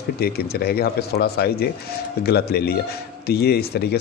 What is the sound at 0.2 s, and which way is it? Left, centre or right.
Speech, left.